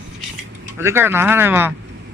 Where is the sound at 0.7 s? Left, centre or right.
Centre.